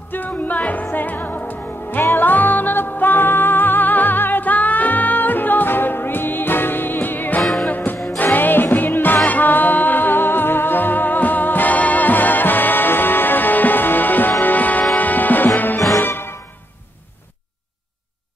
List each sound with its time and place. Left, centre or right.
0.1 s music: left
7.4 s music: centre
7.7 s music: left